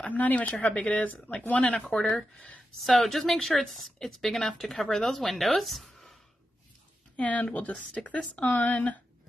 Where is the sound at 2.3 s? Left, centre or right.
Left.